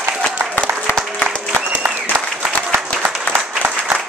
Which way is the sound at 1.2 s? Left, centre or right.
Right.